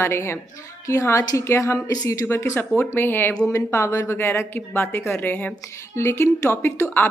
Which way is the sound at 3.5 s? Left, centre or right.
Left.